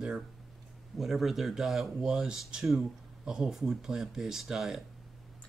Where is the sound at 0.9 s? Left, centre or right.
Centre.